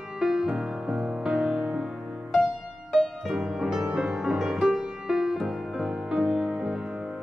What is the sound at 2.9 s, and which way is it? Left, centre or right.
Music, centre.